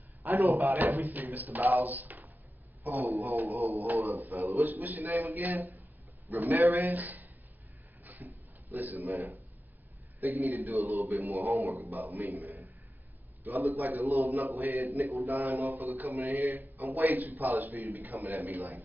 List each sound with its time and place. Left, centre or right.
0.2 s a sound: right
0.7 s a man's voice: right
8.0 s a sound: right
10.2 s a man's voice: right
11.5 s speech: right
11.8 s a man's voice: right
16.1 s a man's voice: right